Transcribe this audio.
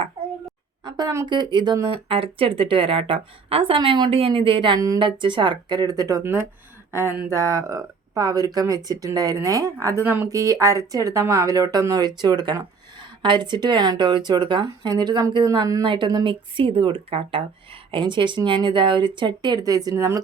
അപ്പോൾ നമുക്ക് ഇതൊന്ന് അരച്ചെടുത്തിട്ട് വരാം കേട്ടോ. ആ സമയം കൊണ്ട് ഞാനിതേ രണ്ടച്ച് ശർക്കര എടുത്തിട്ടൊന്ന് പാവുരുക്കം വെച്ചിട്ടുണ്ടായിരുന്നേ. അത് നമുക്ക് ഈ അരച്ചെടുത്ത മാവിലോട്ടൊന്ന് ഒഴിച്ചു കൊടുക്കണം. അരച്ചിട്ട് വേണം കേട്ടോ ഒഴിച്ചു കൊടുക്കാം. എന്നിട്ട് നമുക്കിത് നന്നായിട്ടൊന്ന് മിക്സ് ചെയ്ത് കൊടുക്കാം കേട്ടോ. അതിന് ശേഷം ഞാനിതാ ഒരു ചട്ടി എടുത്ത് വെച്ചിട്ടുണ്ട്. നമ്മൾ.